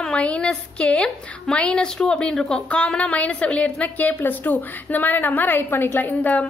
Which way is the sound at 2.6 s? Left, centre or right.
Left.